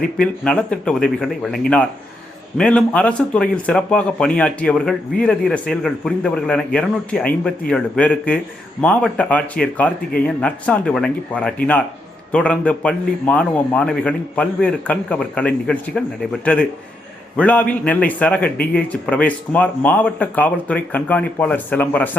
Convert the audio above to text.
மதிப்பில் நலத்திட்ட உதவிகளை வழங்கினார். மேலும் அரசு துறையில் சிறப்பாக பணியாற்றியவர்கள், வீரதீர செயல்கள் புரிந்தவர்கள் என 257 பேருக்கு மாவட்ட ஆட்சியர் கார்த்திகேயன் நற்சான்று வழங்கி பாராட்டினார். தொடர்ந்து பள்ளி மாணவ மாணவிகளின் பல்வேறு கண்கவர் கலை நிகழ்ச்சிகள் நடைபெற்றது. விழாவில் நெல்லை சரக டிஐஜி பிரவேஷ்குமார், மாவட்ட காவல்துறை கண்காணிப்பாளர் சிலம்பரசன்.